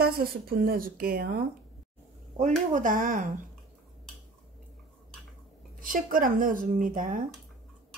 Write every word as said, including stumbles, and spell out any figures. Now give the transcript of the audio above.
다섯 스푼 넣어줄게요. 올리고당 십 그램 넣어줍니다.